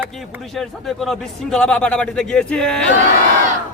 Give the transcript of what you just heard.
কি পুলিশের সাথে কোনো বিশৃঙ্খলা বা বাটাবাটিতে গিয়েছি?